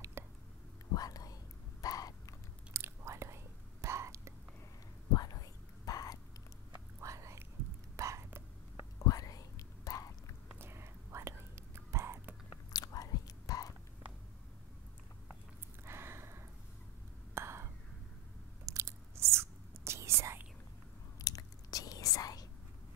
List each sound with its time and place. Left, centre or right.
0.2 s whispering: right
0.9 s whispering: left
2.7 s chewing: right
3.8 s whispering: right
5.1 s whispering: left
6.7 s whispering: right
7.9 s a sound: right
9.0 s whispering: left
10.6 s whispering: right
12.7 s whispering: left
15.8 s a sound: right
18.7 s whispering: right
21.2 s whispering: left